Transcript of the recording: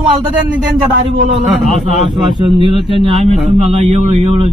तुम्हाला तर त्यांनी त्यांच्या दारी बोलवलं. असं आश्वासन दिलं त्यांनी, आम्ही तुम्हाला एवढं एवढं.